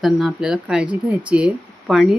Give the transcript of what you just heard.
त्यांना आपल्याला काळजी घ्यायची आहे. पाणी.